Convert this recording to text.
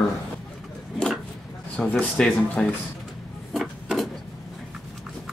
So this stays in place.